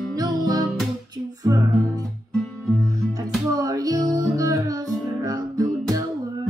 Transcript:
No, I put you first. And for you, girl, I swear I'll do the world.